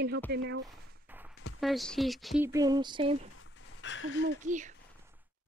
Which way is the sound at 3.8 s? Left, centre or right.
Left.